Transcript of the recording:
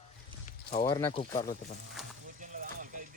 फवारण्या खूप करत होते पण.